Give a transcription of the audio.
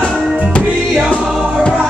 Be alright.